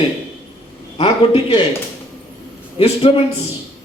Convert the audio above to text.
ആ കുട്ടിക്ക് ഇൻസ്ട്രുമെന്റ്സ്.